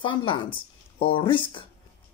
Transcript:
Farmlands or risk.